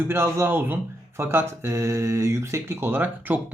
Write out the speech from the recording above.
Biraz daha uzun fakat yükseklik olarak çok